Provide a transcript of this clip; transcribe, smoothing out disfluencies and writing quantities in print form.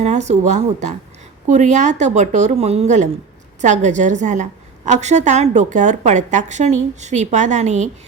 उभा होता. कुर्यात बटोर मंगलम चा गजर झाला. अक्षता डोक्यावर पडताक्षणी श्रीपादाने.